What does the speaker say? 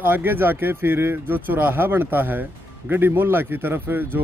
आगे जाके फिर जो चौराहा बनता है गढ़ी मोहल्ला की तरफ जो।